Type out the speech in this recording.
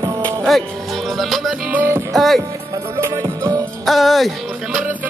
¡Ey! ¡Ey! ¡Ey!